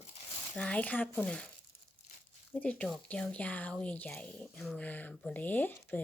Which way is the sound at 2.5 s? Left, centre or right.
Left.